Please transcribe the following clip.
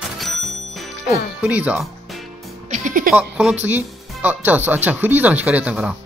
お、フリーザ。あ、この次、あ、じゃあフリーザの光やったんかな。